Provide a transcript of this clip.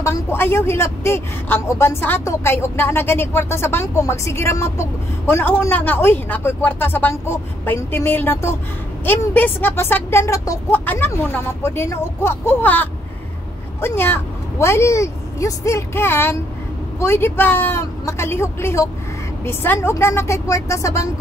Bangko, ayaw hilabti. Ang uban sa ato kay og naa na gani kwarta sa bangko, magsige ra man pug huna-huna nga, "Uy, nakoy kwarta sa bangko, 20 mil na to." Imbes nga pasagdan ra to, kuha anam mo naman po din og kuha-kuha. Unya, while you still can, pwede pa makalihok-lihok bisan og naa na kay kwarta sa bangko.